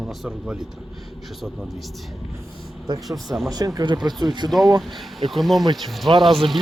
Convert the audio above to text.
На 42 літра, 600 на 200. Так що все, машинка вже працює чудово, економить в два рази більше.